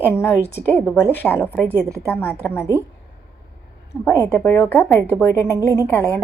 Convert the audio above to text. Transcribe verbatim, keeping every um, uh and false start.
എണ്ണ ഒഴിച്ചിട്ട് ഇതുപോലെ ഷാലോ ഫ്രൈ ചെയ്തെടുത്താൽ മാത്രം മതി. അപ്പോൾ ഏത്തപ്പഴമൊക്കെ പഴുത്തു പോയിട്ടുണ്ടെങ്കിൽ ഇനി കളയേണ്ട.